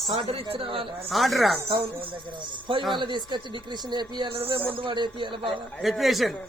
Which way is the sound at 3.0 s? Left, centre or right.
Right.